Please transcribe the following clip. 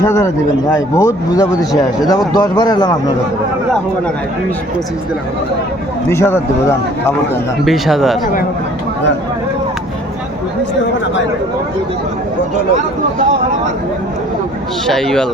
হাজারে দেবেন ভাই, বহুত বুঝাবুঝি শেষ। এটা 10 বার এলাম আপনার কাছে। 20,000 দেবো, যান খাবার দেন, যান। 20,000। যান। কত হলো? শাহিওয়াল।